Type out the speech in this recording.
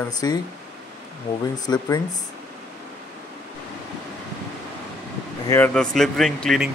Can see moving slip rings. Here the slip ring cleaning.